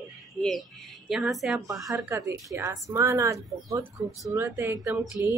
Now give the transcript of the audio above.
ये यहाँ से आप बाहर का देखिए, आसमान आज बहुत खूबसूरत है, एकदम क्लीन।